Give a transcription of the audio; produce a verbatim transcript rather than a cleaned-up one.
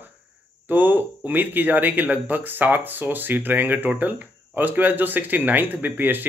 तो उम्मीद की जा रही है कि लगभग सात सौ सीट रहेंगे टोटल। और उसके बाद जो sixty ninth B P S C.